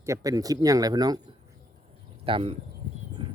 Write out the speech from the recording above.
จะเป็นคลิปหยังไรพี่น้อง ตาม